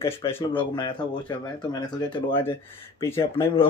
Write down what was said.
का special blog बनाया था वो चल रहा है। तो मैंने सोचा चलो आज पीछे अपना ही ब्लॉग।